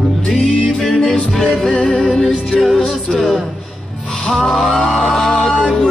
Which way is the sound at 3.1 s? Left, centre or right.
Centre.